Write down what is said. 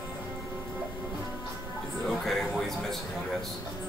Okay, well he's missing, I guess.